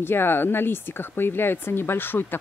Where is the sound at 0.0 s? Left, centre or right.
Left.